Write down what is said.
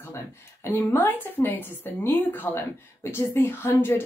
Column. And you might have noticed the new column, which is the 100